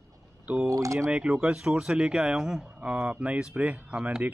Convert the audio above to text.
तो ये मैं एक लोकल स्टोर से लेके आया हूँ अपना ये स्प्रे, हमें देख।